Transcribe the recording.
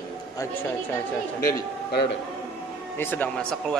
Acha, acha, acha, acha. Daily, per day. Ini sedang masak keluar.